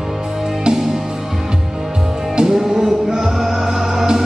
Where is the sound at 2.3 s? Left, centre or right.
Centre.